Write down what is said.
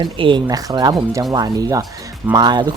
นั่นเองนะครับผมจังหวะนี้ก็มาแล้วทุก